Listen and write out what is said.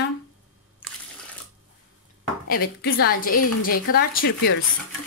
Evet, güzelce eriyinceye kadar çırpıyoruz.